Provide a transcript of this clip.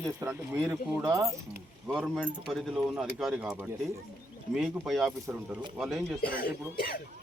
చేస్తారంటే మీరు కూడా గవర్నమెంట్ పరిధిలో ఉన్న అధికారి కాబట్టి మీకు పై ఆఫీసర్ ఉంటారు. వాళ్ళు ఏం చేస్తారంటే ఇప్పుడు